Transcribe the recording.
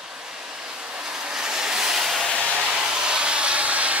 (no speech)